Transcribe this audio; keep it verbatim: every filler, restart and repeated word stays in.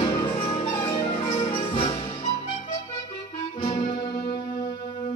(no speech)